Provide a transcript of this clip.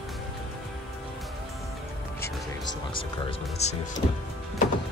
Not sure if they just locks their cars, but let's see if.